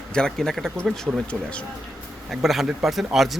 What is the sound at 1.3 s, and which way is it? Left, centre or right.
Speech, centre.